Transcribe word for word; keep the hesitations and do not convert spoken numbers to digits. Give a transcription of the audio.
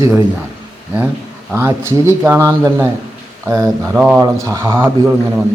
കഴിഞ്ഞാൽ ആ ചിരി കാണാൻ തന്നെ ധാരാളം സഹാബികൾ ഇങ്ങനെ വന്നു.